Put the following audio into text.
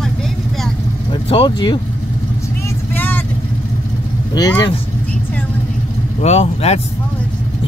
My baby back. I told you. She needs a bed. You're gonna detailing. Well, that's.